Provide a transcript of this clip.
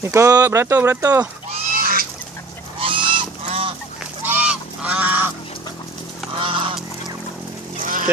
Ikut beratur, beratur.